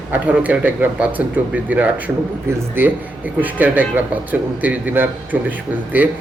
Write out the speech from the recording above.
18 carat 1 গ্রাম পাচ্ছেন 24 দিনার 890 feels দিয়ে, 21 carat 1 গ্রাম পাচ্ছেন 29 দিনার 40 ফিলস দিয়ে।